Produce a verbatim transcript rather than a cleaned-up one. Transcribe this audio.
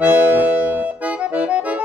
(no speech)